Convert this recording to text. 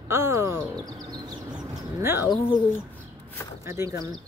Oh, no. I think I'm